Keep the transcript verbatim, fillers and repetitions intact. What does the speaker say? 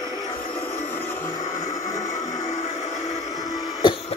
(no speech)